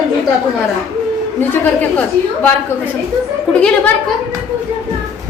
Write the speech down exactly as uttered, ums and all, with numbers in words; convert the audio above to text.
जूता तुम्हारा. नीचे करके कर. बारक कसं कुठे गेलं बारक?